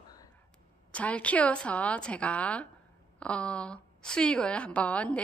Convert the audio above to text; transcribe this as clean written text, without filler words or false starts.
잘 키워서 제가 수익을 한번.